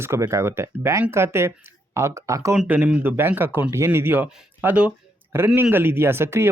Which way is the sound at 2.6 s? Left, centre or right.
Centre.